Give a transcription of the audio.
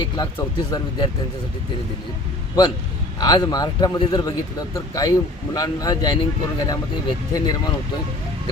1,34,000 विद्यार्थ्यांच्यासाठी त्यांनी दिली. पण आज महाराष्ट्रामध्ये जर बघितलं तर काही मुलांना जॉईनिंग करून घेण्यामध्ये व्यत्यय निर्माण होतोय.